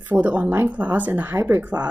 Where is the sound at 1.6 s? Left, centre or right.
Right.